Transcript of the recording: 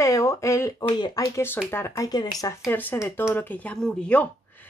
Veo el, oye, hay que soltar, hay que deshacerse de todo lo que ya murió.